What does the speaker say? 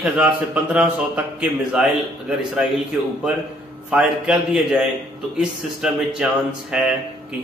1000 से 1500 तक के मिसाइल अगर इसराइल के ऊपर फायर कर दिए जाए तो इस सिस्टम में चांस है कि।